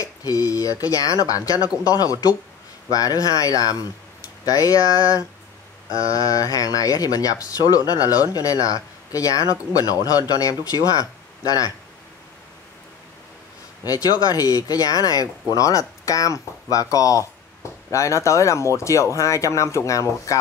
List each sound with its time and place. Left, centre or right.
0.0 s speech: left
13.8 s speech: left